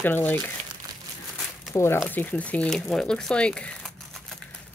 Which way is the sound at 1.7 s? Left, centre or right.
Left.